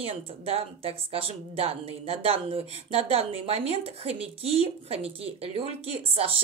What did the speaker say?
Да, так скажем, на данный момент хомяки, люльки.